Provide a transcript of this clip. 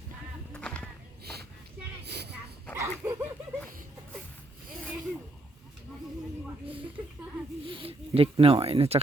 เด็กน้อยนะ จัก